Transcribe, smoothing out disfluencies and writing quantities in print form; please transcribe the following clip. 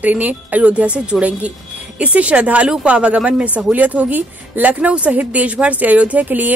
ट्रेनें अयोध्या से जुड़ेंगी। इससे श्रद्धालुओं को आवागमन में सहूलियत होगी। लखनऊ सहित देश भर से अयोध्या के लिए।